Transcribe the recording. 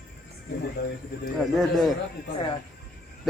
Yeah, there, there.